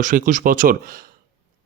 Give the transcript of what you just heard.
21 বছর।